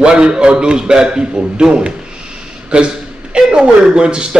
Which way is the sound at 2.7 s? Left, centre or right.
Right.